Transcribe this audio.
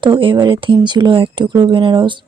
তো এবারে থিম ছিল এক টুকরো বেনারস।